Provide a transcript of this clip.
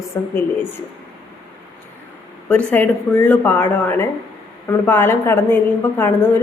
Village. ഒരു side full പാടമാണ്. നമ്മൾ പാലം കടന്നു കഴിയുമ്പോൾ കാണുന്നത് ഒരു